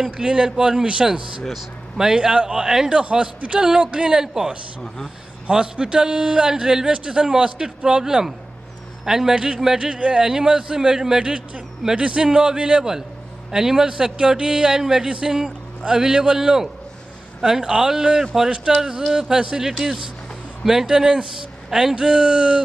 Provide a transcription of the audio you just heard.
Clean and posh missions. Yes. My and the hospital no clean and posh. Hospital and railway station mosquito problem, and animals medicine no available. Animal security and medicine available no, and all foresters facilities maintenance and.